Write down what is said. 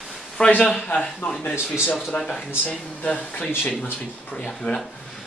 Fraser, 90 minutes for yourself today, back in the team, and clean sheet, you must be pretty happy with that.